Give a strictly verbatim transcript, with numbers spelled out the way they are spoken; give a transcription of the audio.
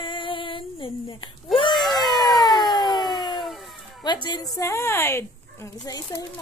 Wow! What's inside? Isa-isa mo.